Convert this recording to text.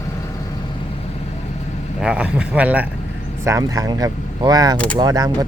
เราเอามาวันละ3ถังครับ เพราะว่า6ล้อดำเขา